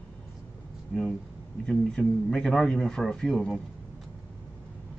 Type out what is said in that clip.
You know, you can make an argument for a few of them.